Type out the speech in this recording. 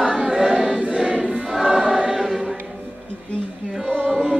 Ich denke.